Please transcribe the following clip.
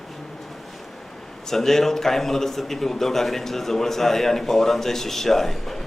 संजय राऊत कायम म्हणत असतात की मी उद्धव ठाकरेंच्या जवळचा आहे आणि पवारांचा शिष्य आहे.